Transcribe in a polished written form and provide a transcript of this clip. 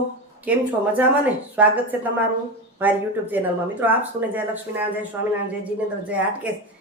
કેમ છો? મજામાં ને? સ્વાગત છે તમારું મારી યુટ્યુબ ચેનલમાં. મિત્રો, આપ સૌને જય લક્ષ્મીનારાયણ, જય સ્વામિનારાયણ, જય જીનેન્દ્ર, જય હાટકેશ.